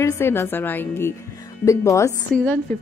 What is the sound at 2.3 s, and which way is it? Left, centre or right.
Speech, left.